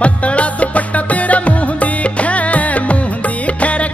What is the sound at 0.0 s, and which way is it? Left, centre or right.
Music, left.